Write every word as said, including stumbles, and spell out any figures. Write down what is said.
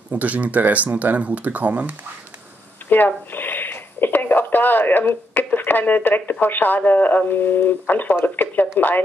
unterschiedlichen Interessen unter einen Hut bekommen? Ja, ich denke, auch da ähm, gibt es keine direkte pauschale ähm, Antwort. Es gibt ja zum einen